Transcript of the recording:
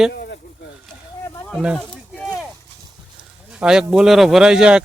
અને આ એક બોલેરો ભરાય છે.